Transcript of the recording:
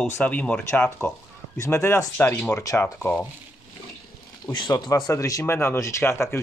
Kousavý morčátko. Už jsme teda starý morčátko. Už sotva se držíme na nožičkách, taky.